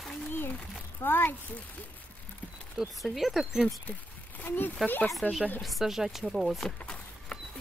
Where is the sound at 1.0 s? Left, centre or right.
Left.